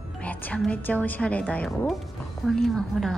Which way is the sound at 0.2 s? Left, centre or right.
Centre.